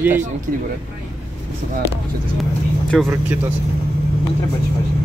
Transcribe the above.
Ei. Închide gură. Ce-au vrut Kitos? Mă întrebă ce faci.